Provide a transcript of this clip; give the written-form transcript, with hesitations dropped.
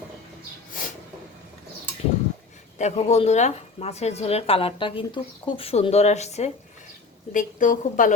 দেখো বন্ধুরা, মাছের ঝোলের কালারটা কিন্তু খুব সুন্দর আসছে, দেখতেও খুব ভালো।